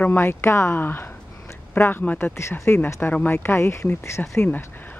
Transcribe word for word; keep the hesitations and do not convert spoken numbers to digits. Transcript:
Ρωμαϊκά πράγματα της Αθήνας, τα ρωμαϊκά ίχνη της Αθήνας.